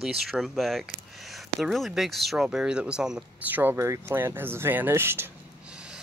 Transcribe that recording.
Least trimmed back. The really big strawberry that was on the strawberry plant has vanished.